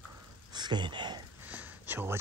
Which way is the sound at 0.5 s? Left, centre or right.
Centre.